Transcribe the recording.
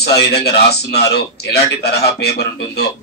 ఆ విధంగా రాస్తున్నారు, ఎలాంటి తరహా పేపర్ ఉంటుందో.